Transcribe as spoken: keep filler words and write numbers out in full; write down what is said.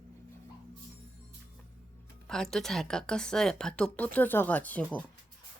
발도 잘 깎았어요. 발도 부서져가지고.